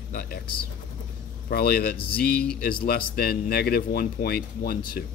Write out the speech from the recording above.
Not x. Probably that z is less than negative 1.12.